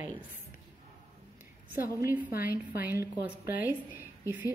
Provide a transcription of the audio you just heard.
So how will you find final cost price? If you